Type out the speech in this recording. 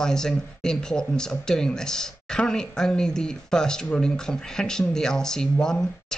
The importance of doing this. Currently, only the first rule in comprehension, the RC1